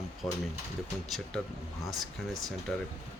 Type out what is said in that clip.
Forming. দেখুন, সেটার মাঝখানে সেন্টারে।